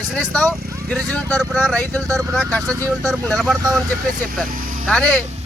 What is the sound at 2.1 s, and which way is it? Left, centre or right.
Speech, centre.